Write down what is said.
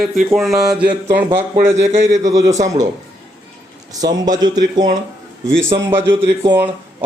ત્રિકોણના જે ત્રણ ભાગ પડે છે કઈ રીતે, તો જો સાંભળો: સમબાજુ ત્રિકોણ, વિષમબાજુ ત્રિકોણ.